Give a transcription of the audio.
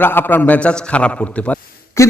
আপনার মেজাজ খারাপ করতে পারে। কিন্তু।